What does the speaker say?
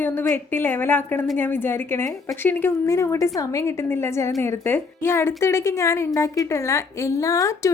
ഒന്ന് വെട്ടി ലെവലാക്കണമെന്ന് ഞാൻ വിചാരിക്കണേ. പക്ഷെ എനിക്ക് ഒന്നിനും അങ്ങോട്ട് സമയം കിട്ടുന്നില്ല ചില നേരത്ത്. ഈ അടുത്തിടയ്ക്ക് ഞാൻ ഉണ്ടാക്കിയിട്ടുള്ള എല്ലാ